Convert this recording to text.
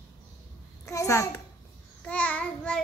7.